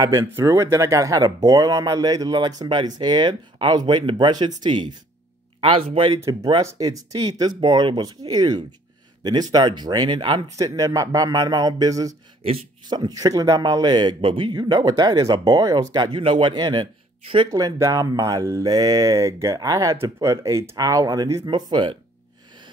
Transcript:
I've been through it. Then I had a boil on my leg that looked like somebody's head. I was waiting to brush its teeth. I was waiting to brush its teeth. This boil was huge. Then it started draining. I'm sitting there minding my own business. It's something trickling down my leg. But you know what that is. A boil's got you know what in it. Trickling down my leg. I had to put a towel underneath my foot.